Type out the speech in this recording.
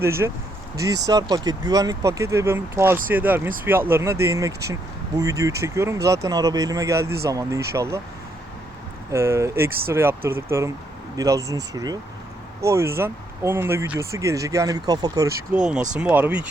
Sadece GSR paket, güvenlik paket ve ben bu tavsiye eder miyiz? Fiyatlarına değinmek için bu videoyu çekiyorum. Zaten araba elime geldiği zaman da inşallah ekstra yaptırdıklarım biraz uzun sürüyor. O yüzden onun da videosu gelecek. Yani bir kafa karışıklığı olmasın. Bu araba